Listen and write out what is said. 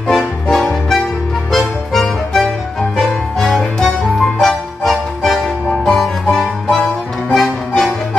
(no speech)